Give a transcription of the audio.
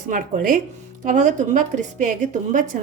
ಮಾಡ್ಕೊಳ್ಳಿ. ಆವಾಗ ತುಂಬ ಕ್ರಿಸ್ಪಿಯಾಗಿ ತುಂಬ ಚೆನ್ನಾಗಿ.